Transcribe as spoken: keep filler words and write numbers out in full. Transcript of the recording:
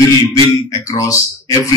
Will win across every.